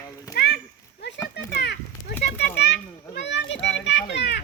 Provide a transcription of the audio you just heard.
মোশাব কাকা, মোশাব কাকা, তোমার লঙ্গিতের কাকড়া।